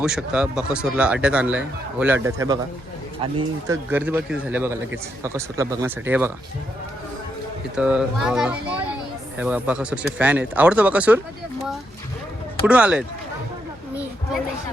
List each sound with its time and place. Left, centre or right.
0.0 s speech: centre
3.8 s speech: centre
7.8 s speech: centre
12.6 s speech: centre